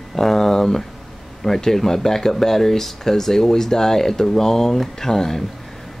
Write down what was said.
Right there's my backup batteries, because they always die at the wrong time.